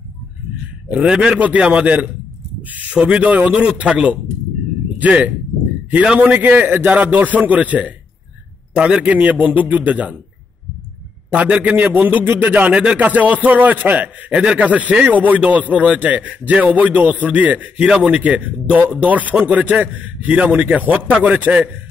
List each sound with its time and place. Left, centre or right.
1.0 s a man's voice: centre
9.1 s a man's voice: right
11.3 s a man's voice: right